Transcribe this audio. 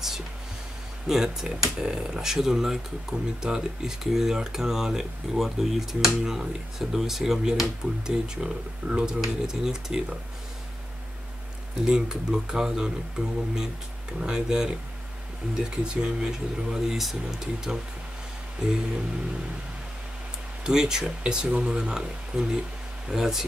Niente, lasciate un like, commentate, iscrivetevi al canale, vi guardo gli ultimi minuti, se dovesse cambiare il punteggio lo troverete nel titolo. Link bloccato nel primo commento, canale Telegram, in descrizione invece trovate Instagram, TikTok e Twitch e secondo canale. Quindi ragazzi.